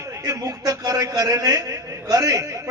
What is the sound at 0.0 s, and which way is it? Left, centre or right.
A man's voice, right.